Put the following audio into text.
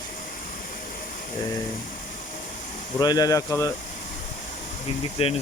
Burayla alakalı bildikleriniz.